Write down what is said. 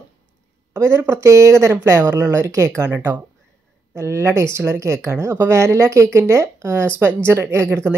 അപ്പോൾ ഇതൊരു പ്രത്യേക തരം ഫ്ലേവറിലുള്ള ഒരു കേക്കാണ് കേട്ടോ. നല്ല ടേസ്റ്റുള്ളൊരു കേക്കാണ്. അപ്പോൾ വാനില കേക്കിന്റെ സ്പഞ്ച് റെഡിയാക്കി എടുക്കുന്ന.